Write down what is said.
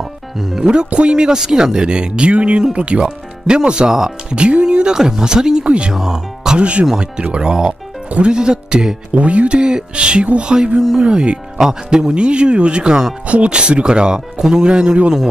うん、俺は濃いめが好きなんだよね。牛乳の時は。でもさ、牛乳だから混ざりにくいじゃん。カルシウム入ってるから。これでだって、お湯で4、5杯分ぐらい。あ、でも24時間放置するから、このぐらいの量の方